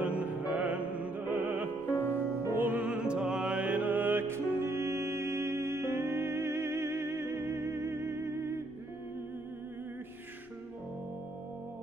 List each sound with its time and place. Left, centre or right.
0.0 s music: right
1.9 s music: left
2.5 s music: right
2.8 s music: centre; by 8.6 s right